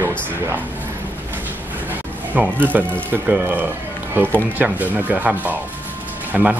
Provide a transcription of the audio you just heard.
有吃啦。哦，日本的这个和风酱的那个汉堡还蛮。